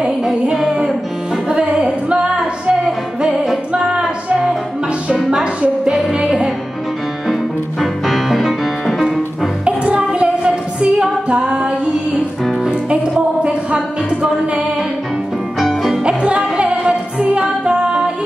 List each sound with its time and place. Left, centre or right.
0.2 s music: centre
1.5 s music: centre
3.7 s music: centre
7.8 s music: centre
9.7 s music: right
12.9 s music: right
15.6 s music: centre
16.0 s music: centre